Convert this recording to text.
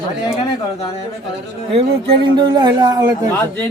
এগুলো কেরিং দইলা হেলা আলাদা।